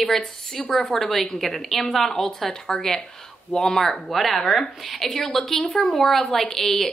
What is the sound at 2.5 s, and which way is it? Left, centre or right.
A woman's voice, centre.